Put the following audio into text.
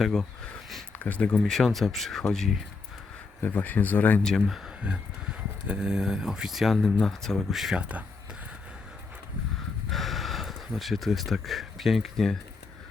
Każdego miesiąca przychodzi właśnie z orędziem oficjalnym na całego świata. Zobaczcie, tu jest tak pięknie.